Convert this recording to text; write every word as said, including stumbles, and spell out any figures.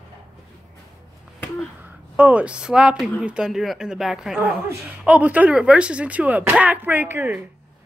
Oh, it's slapping Blue Thunder in the back right now. Oh, Blue Thunder reverses into a backbreaker.